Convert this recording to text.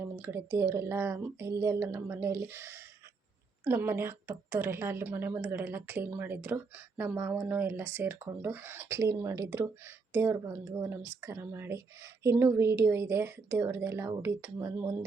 ಮುಂದ್ಗಡೆ ದೇವರೆಲ್ಲ ಇಲ್ಲೆಲ್ಲ ನಮ್ಮ ಮನೆಯಲ್ಲಿ, ನಮ್ಮ ಮನೆ ಅಕ್ಕಪಕ್ಕದವರೆಲ್ಲ ಅಲ್ಲಿ ಮನೆ ಮುಂದ್ಗಡೆ ಎಲ್ಲ ಕ್ಲೀನ್ ಮಾಡಿದರು. ನಮ್ಮ ಮಾವನೂ ಎಲ್ಲ ಸೇರಿಕೊಂಡು ಕ್ಲೀನ್ ಮಾಡಿದರು. ದೇವ್ರು ಬಂದು ನಮಸ್ಕಾರ ಮಾಡಿ. ಇನ್ನೂ ವೀಡಿಯೋ ಇದೆ ದೇವ್ರದ್ದೆಲ್ಲ ಉಡಿ ತುಂಬೋದು ಮುಂದೆ.